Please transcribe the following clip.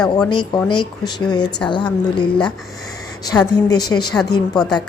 অনেক অনেক খুশি হয়েছে, আলহামদুলিল্লাহ। স্বাধীন দেশের স্বাধীন পতাকা।